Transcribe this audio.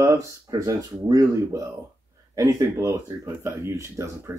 Presents really well. Anything below a 3.5 usually doesn't present.